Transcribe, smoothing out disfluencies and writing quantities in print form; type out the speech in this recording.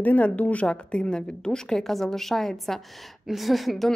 Єдина дуже активна віддушка, яка залишається до